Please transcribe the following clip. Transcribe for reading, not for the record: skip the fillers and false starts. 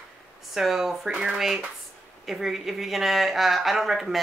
So for ear weights, if you're gonna, I don't recommend.